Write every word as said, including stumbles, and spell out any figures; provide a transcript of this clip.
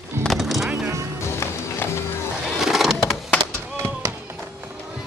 Kinda. Oh.